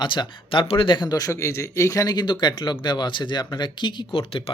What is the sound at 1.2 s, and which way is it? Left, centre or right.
Speech, left.